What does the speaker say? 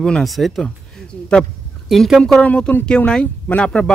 বোন আছে, এই তো? তা ইনকাম করার মতন কেউ নাই? মানে আপনার?